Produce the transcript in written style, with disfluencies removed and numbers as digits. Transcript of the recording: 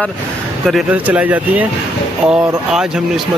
तरीके से चलाई जाती हैं। और आज हमने इस।